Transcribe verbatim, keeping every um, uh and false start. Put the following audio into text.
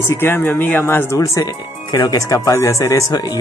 Ni siquiera mi amiga más dulce creo que es capaz de hacer eso. Y